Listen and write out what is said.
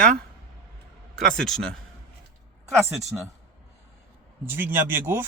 Klasyczny. Klasyczny. Dźwignia biegów.